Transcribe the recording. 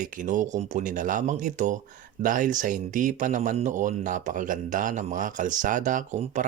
Kinukumpuni na lamang ito dahil sa hindi pa naman noon napakaganda ng mga kalsada kumpara.